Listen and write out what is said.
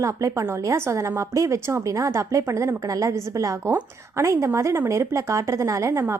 Apply பண்ணோம் இல்லையா, so அதை நம்ம அப்படியே வச்சோம் அப்படின்னா அதை அப்ளை பண்ணது நமக்கு நல்லா விசிபிள் ஆகும். ஆனால் இந்த மாதிரி நம்ம நெருப்பில் காட்டுறதுனால நம்ம